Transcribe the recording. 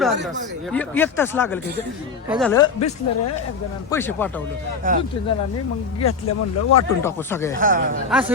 एक तास लागेल. काय काय झालं, बिसलर एक जणांनी पैसे पाठवलं, दोन तीन जणांनी, मग घेतले, म्हणलं वाटून टाकू सगळे असं.